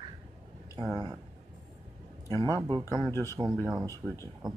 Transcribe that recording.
In my book, I'm just going to be honest with you.